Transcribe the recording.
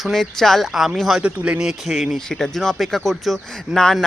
রেশনের চাল আমি হয়তো তুলে নিয়ে খেয়ে নিই, সেটার জন্য অপেক্ষা করছো? না।